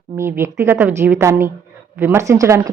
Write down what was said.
మీ వ్యక్తిగత జీవితాన్ని విమర్శించడానికి.